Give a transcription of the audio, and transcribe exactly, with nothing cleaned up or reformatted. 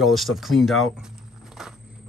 All this stuff cleaned out.